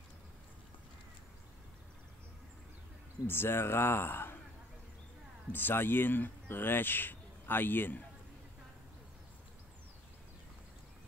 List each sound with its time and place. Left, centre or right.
3.3 s speech: left
5.5 s speech: left